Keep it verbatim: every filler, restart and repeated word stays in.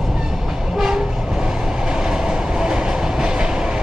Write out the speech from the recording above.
(no speech)